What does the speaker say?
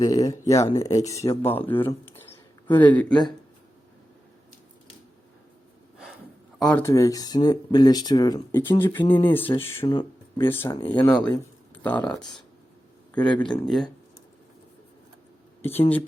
Yani eksiye bağlıyorum. Böylelikle artı ve eksisini birleştiriyorum. İkinci pinini ise şunu bir saniye yana alayım. Daha rahat görebilin diye. İkinci